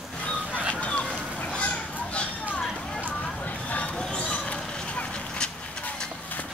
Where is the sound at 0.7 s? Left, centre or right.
Left.